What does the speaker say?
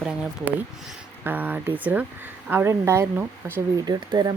അങ്ങനെ പോയി. ടീച്ചർ അവിടെ ഉണ്ടായിരുന്നു, പക്ഷേ വീഡിയോ എടുത്ത് തരാൻ.